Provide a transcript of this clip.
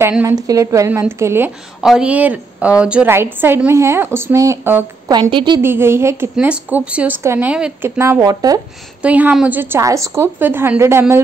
10 month के लिए, 12 month के लिए। और ये जो राइट साइड में है उसमें क्वांटिटी दी गई है, कितने स्कूप्स यूज़ करने हैं विद कितना वाटर। तो यहाँ मुझे 4 scoop with 100 ml।